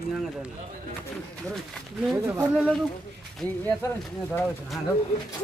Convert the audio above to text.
ধরা হয়েছে। হ্যাঁ।